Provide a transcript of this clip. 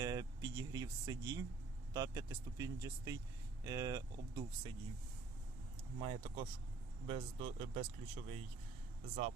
Підігрів сидінь та п'ятиступінчастий обдув сидінь. Має також безключовий запуск.